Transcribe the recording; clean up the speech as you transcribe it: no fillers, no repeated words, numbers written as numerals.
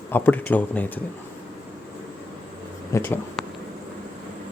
అప్పుడు ఇట్లా ఓపెన్ అవుతుంది ఇట్లా.